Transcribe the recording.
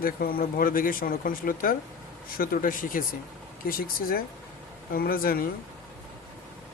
দেখো, আমরা ভরবেগের সংরক্ষণশীলতার সূত্রটা শিখেছি। কি শিখছি? যে আমরা জানি।